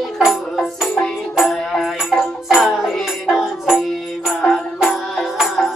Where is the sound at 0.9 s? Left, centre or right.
Centre.